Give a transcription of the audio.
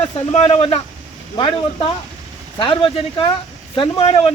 ಸನ್ಮಾನವನ್ನ ಮಾಡುವಂತ ಸಾರ್ವಜನಿಕ ಸನ್ಮಾನವನ್ನು.